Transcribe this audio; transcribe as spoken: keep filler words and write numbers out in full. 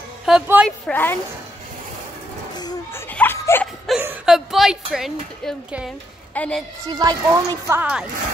Her boyfriend, her boyfriend um, came, and then she's like only five.